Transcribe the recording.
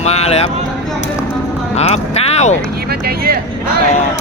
มาเลยครับ ครับ9 ต่อ